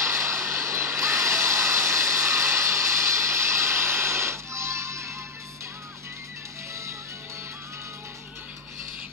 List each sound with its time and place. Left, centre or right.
0.0 s vehicle: right